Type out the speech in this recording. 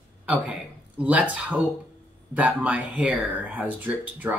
Okay, let's hope that my hair has dripped dry.